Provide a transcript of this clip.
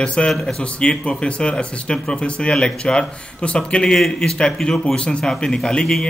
Professor, associate professor, assistant professor या lecturer, तो सबके लिए इस टाइप की जो पोजीशंस यहाँ पे निकाली गई हैं।